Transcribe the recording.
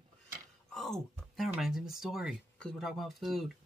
Oh, that reminds me of a story, because we're talking about food.